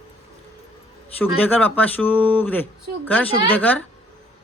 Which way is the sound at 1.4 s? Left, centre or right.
Centre.